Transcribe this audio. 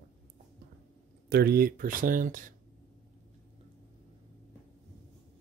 38%.